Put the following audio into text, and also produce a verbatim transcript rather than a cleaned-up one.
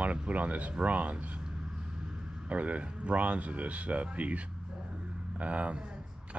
Want to put on this bronze, or the bronze of this uh, piece. Um,